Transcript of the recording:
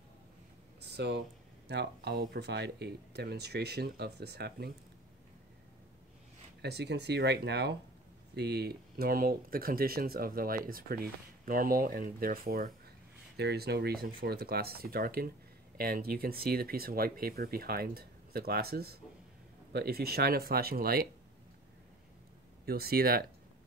So now I will provide a demonstration of this happening. As you can see right now, the conditions of the light is pretty normal, and therefore there is no reason for the glasses to darken, and you can see the piece of white paper behind the glasses. But if you shine a flashing light, you'll see that